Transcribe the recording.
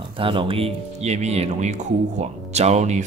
它容易叶面也容易枯黄。假如你